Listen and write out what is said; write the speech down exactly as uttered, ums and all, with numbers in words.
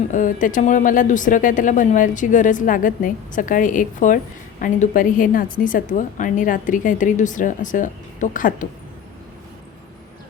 त्याच्यामुळे मला दुसरं काय त्याला बनवायची गरज लागत नाही. सकाळी एक फळ आणि दुपारी हे नाचणी सत्व आणि रात्री काहीतरी दुसरं असं तो खातो.